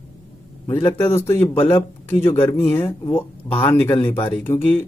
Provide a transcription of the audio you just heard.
मुझे लगता है दोस्तों ये बल्ब की जो गर्मी है वो बाहर निकल नहीं पा रही, क्योंकि